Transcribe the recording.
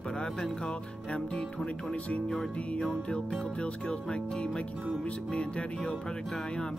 But I've been called MD 2020 Senior Dion Dill Pickle Dill Skills Mike D Mikey Poo Music Man Daddy O Project Ion.